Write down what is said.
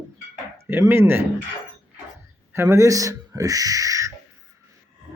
Yeminle. He mi kız? Üş.